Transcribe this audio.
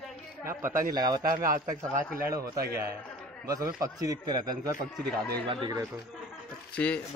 यहाँ पता नहीं लगा, बता हमें आज तक समाज कल्याण होता क्या है, बस हमें पक्षी दिखते रहते हैं। सर पक्षी दिखा दो एक बार दिख रहे तो। पक्षी।